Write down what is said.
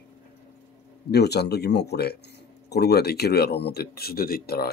レオちゃんの時もこれぐらいでいけるやろ思って素手でいったら。